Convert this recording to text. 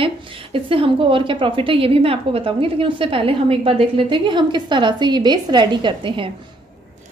इससे हमको और क्या प्रॉफिट है ये भी मैं आपको बताऊंगी, लेकिन उससे पहले हम एक बार देख लेते हैं कि हम किस तरह से ये बेस रेडी करते हैं।